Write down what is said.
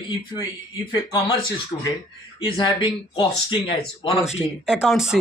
If a commerce student is having costing as one of the Accountancy.